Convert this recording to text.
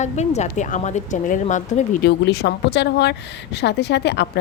রাখবেন, যাতে আমাদের চ্যানেলের মাধ্যমে ভিডিওগুলি সম্প্রচার হওয়ার সাথে সাথে আপনার।